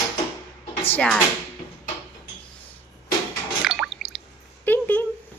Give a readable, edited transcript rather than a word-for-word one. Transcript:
4. Tin tin.